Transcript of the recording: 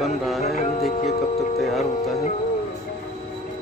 बन रहा है, अभी देखिए कब तक तैयार होता है।